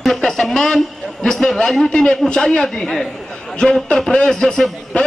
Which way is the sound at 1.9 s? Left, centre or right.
Left.